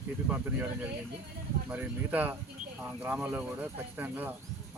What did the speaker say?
తీపి పంపిణీ చేయడం జరిగింది. మరి మిగతా గ్రామాల్లో కూడా ఖచ్చితంగా.